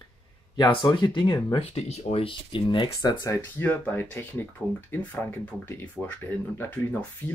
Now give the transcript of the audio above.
Ja, solche Dinge möchte ich euch in nächster Zeit hier bei technik.infranken.de vorstellen und natürlich noch viele